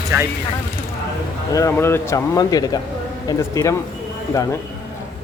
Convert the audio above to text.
ചായ പീനെ. അങ്ങനെ നമ്മളൊരു ചമ്മന്തി എടുക്കാം. എന്റെ സ്ഥിരം ഇതാണ്.